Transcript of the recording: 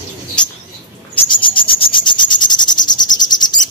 (no speech)